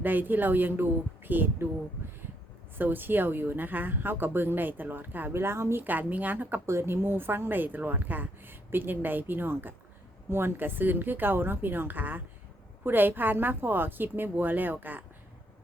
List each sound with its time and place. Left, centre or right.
0.0 s speech: right
2.7 s speech: right
5.8 s speech: right
6.7 s speech: right